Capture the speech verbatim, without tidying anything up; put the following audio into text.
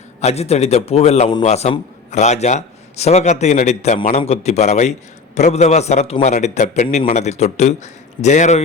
அஜித் நடித்த பூவெல்லாம் உன்வாசம், ராஜா, சிவகார்த்திகேயன் நடித்த மனம் கொத்தி பறவை, பிரபுதேவா சரத்குமார் நடித்த பெண்ணின் மனதை தொட்டு, ஜெயரவி.